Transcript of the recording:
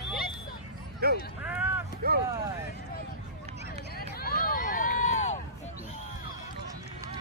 Go. Go.